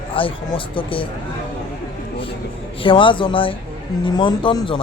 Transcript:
I সমস্তকে সেৱা জনাই নিমন্ত্ৰণ জনাই।